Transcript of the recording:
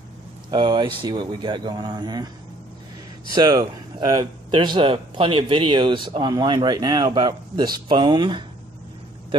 Oh, I see what we got going on here. So there's plenty of videos online right now about this foam that